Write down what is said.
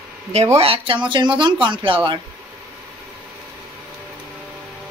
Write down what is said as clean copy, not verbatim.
দেব 1 চামচের মতন কর্নফ্লাওয়ার।